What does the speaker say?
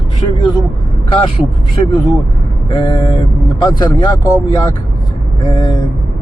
Przywiózł Kaszub, przywiózł pancerniakom, jak.